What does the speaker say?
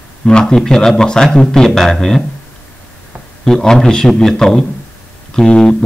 ម្លាស់ទីភាគល្អិតរបស់ខ្សែគឺទាបដែរឃើញគឺ amplitude វាតូចគឺ។